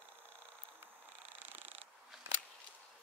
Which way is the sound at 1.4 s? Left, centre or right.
Right.